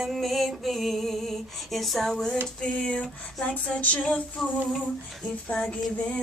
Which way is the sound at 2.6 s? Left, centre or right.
Centre.